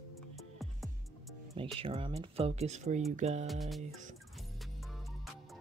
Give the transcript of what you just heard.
Make sure I'm in focus for you guys.